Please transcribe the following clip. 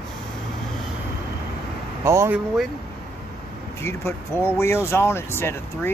How long have you been waiting? If you'd put four wheels on it instead of three,